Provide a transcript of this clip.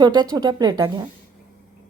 छोट्या छोट्या प्लेटा घ्या.